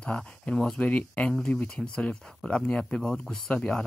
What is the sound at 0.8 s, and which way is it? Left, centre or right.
Speech, left.